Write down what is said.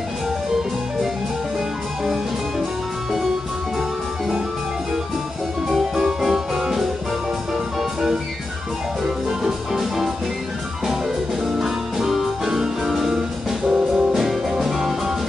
(no speech)